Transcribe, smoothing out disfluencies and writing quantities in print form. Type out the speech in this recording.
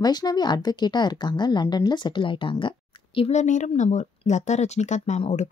வைஷ்ணவி அட்வொகேட்டாக இருக்காங்க, லண்டனில் செட்டில் ஆயிட்டாங்க. இவ்வளோ நேரம் நம்ம லதா ரஜினிகாந்த் மேமோட.